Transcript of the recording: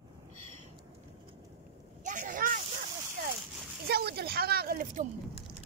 يا أخي خلاص ما أبغى الشاي، يزود الحرارة اللي في دمي.